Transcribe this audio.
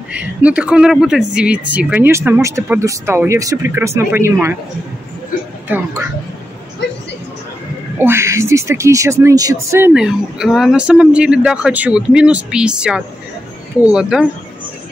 Ну, так он работает с 9. Конечно, может, и подустал. Я все прекрасно понимаю. Так. Ой, здесь такие сейчас нынче цены. А на самом деле, да, хочу. Вот минус 50 пола, да?